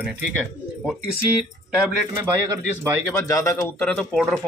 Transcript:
ठीक है। और इसी टैबलेट में भाई अगर जिस भाई के पास ज़्यादा कबूतर है तो पाउडर।